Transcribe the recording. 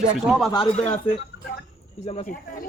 সব আছে, আরিফ ভাই আছে।